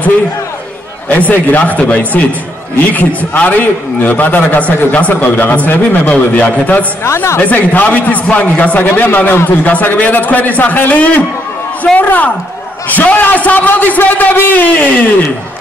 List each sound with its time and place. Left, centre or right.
1.1 s a man's voice: left